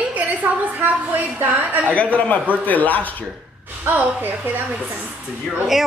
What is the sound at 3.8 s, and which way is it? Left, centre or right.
Speech, right.